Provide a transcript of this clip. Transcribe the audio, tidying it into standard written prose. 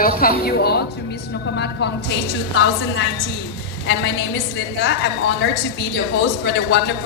Welcome you all to Miss Noppamas Contest 2019. And my name is Linda. I'm honored to be the host for the wonderful